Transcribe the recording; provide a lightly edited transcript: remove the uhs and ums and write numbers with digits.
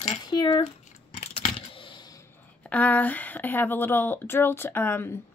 Stuff here. I have a little drill.